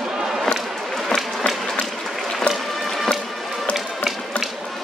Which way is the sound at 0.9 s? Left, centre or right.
Centre.